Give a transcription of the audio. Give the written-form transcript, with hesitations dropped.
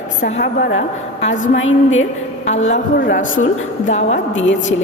সাহাবারা আজমাইনদের আল্লাহর রাসূল দাওয়াত দিয়েছিলেন।